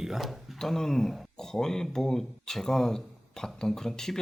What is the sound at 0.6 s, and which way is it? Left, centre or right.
Speech, centre.